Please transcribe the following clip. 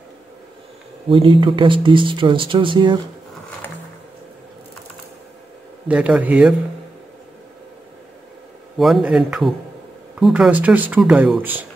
We need to test these transistors here that are here, 1 and 2. Two transistors, two diodes.